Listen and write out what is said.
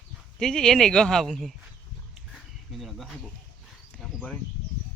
જીજી એને ગહાવું હે. મીંદડા ગહાય બહુ. આખું ભરાય.